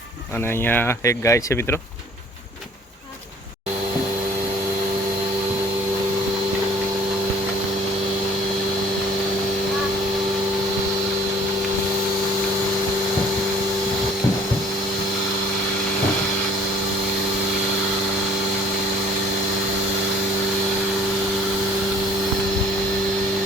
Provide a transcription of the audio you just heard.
અને અહીંયા એક ગાય છે મિત્રો.